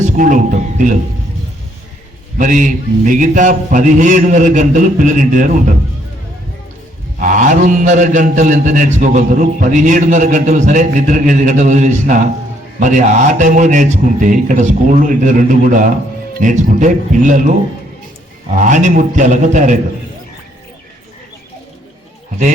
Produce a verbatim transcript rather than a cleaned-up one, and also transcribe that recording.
స్కూల్లో ఉంటారు పిల్లలు. మరి మిగతా పదిహేడున్నర గంటలు పిల్లలు ఇంటి దగ్గర ఉంటారు. ఆరున్నర గంటలు ఎంత నేర్చుకోగలుగుతారు? పదిహేడున్నర గంటలు సరే, నిద్రకు ఐదు గంటలు వదిలేసిన మరి ఆ టైంలో నేర్చుకుంటే, ఇక్కడ స్కూళ్ళు ఇంటి దగ్గర రెండు కూడా నేర్చుకుంటే పిల్లలు ఆణిముత్యాలుగా తయారవుతారు. అంటే.